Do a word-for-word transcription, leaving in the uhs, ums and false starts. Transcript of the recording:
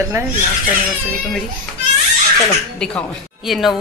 चलना है last anniversary पे मेरी। चलो दिखाऊं। ये नव।